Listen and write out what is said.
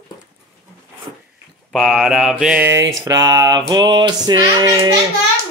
Parabéns pra você.